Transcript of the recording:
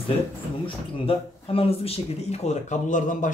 Sizlere sunulmuş durumda. Hemen hızlı bir şekilde ilk olarak kablolardan